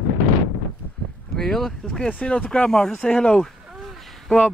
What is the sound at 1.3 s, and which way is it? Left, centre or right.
Speech, centre.